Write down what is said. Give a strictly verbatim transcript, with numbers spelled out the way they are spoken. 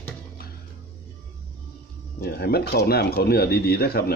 เนี่ยให้มันเข้าน้ำเข้าเนื้อดีๆนะครับ